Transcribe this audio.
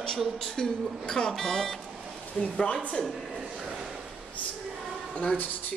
Churchill 2 car park in Brighton. I noticed two.